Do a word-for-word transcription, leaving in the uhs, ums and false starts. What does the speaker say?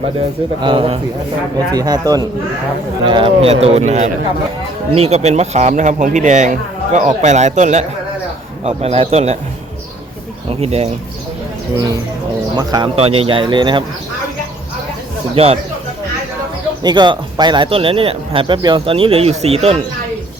มาเดินซื้อตะโก อ่า สี่ห้าต้น โอ้สี่ห้าต้นนะครับเฮียตูนนะครับ นี่ก็เป็นมะขามนะครับของพี่แดงก็ออกไปหลายต้นแล้ว ออกไปหลายต้นแล้ว ของพี่แดง อืมโอ้มะขามตอนใหญ่ ๆ เลยนะครับ สุดยอด นี่ก็ไปหลายต้นแล้วเนี่ยผ่านแป๊บเดียวตอนนี้เหลืออยู่สี่ต้น